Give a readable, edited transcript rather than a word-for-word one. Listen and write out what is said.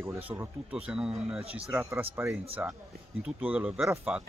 Soprattutto se non ci sarà trasparenza in tutto quello che verrà fatto.